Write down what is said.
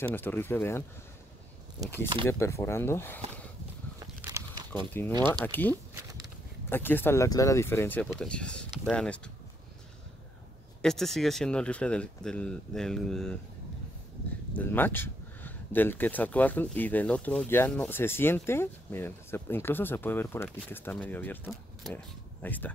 Nuestro rifle, vean, aquí sigue perforando. Continúa aquí. Aquí está la clara diferencia de potencias. Vean esto. Este sigue siendo el rifle del match, del Quetzalcóatl, y del otro ya no se siente. Miren, incluso se puede ver por aquí que está medio abierto. Miren, ahí está.